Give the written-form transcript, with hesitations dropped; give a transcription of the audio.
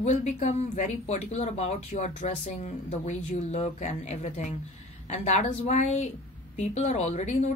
Will become very particular about your dressing, the way you look and everything. And that is why people are already